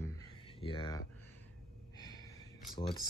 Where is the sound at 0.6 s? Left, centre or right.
Centre.